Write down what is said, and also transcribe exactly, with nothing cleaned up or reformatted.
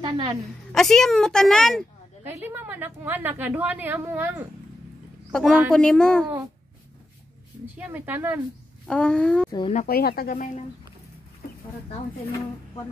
Tanan. Asiyam mo tanan. Kay lima man akong anak, duha ni amo ang Pagumangko nimo. Oo. Siya may tanan. Ah. So nakoy hatag gamay, ma'am. Para taon sa imong.